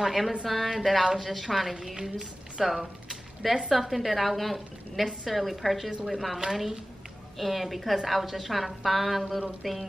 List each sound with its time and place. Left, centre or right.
0.0 s a woman's voice: centre
1.7 s a woman's voice: centre
2.6 s a sound: centre
3.7 s a woman's voice: centre